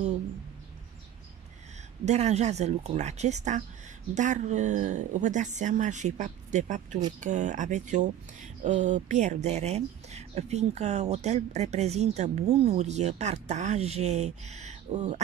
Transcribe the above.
Deranjează lucrul acesta, dar vă dați seama și de faptul că aveți o pierdere, fiindcă hotel reprezintă bunuri, partaje.